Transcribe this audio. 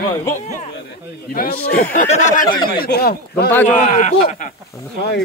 이런 씨. 넌 빠져.